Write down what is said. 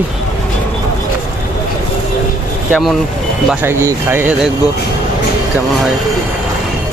কেমন বাসায় গিয়ে খাইয়ে দেখবো কেমন হয়।